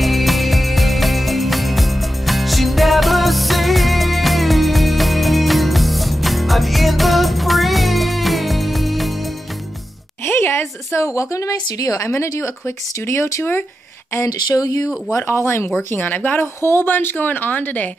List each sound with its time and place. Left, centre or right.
0.0 s music: centre
10.2 s a sound: left
10.9 s a woman's voice: left
12.0 s speech: left
15.1 s speech: left
15.9 s speech: left